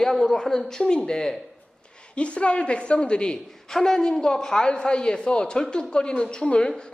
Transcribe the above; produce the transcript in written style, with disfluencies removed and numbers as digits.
모양으로 하는 춤인데 이스라엘 백성들이 하나님과 바알 사이에서 절뚝거리는 춤을